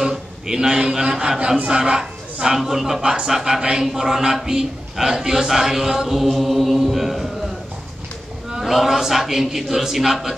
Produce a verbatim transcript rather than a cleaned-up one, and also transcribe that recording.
Pinayungan Adam Sarak sampun pepak sakathahing para nabi dadiya sarya tunggal. Loro saking kidul sinabet.